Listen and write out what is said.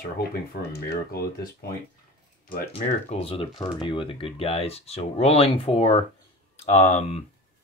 Are hoping for a miracle at this point, but miracles are the purview of the good guys. So rolling for